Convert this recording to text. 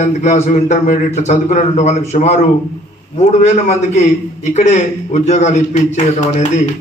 10th class, intermediate ఇట్లా చదువుకున్నటువంటి వాళ్ళకి సుమారు 3000 మందికి ఇక్కడే ఉద్యోగాలు ఇప్పించేయడం అనేది.